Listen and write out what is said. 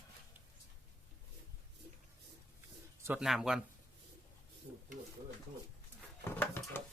สดน้ำก่อน